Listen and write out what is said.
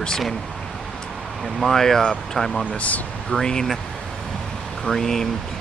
Seen in my time on this green, green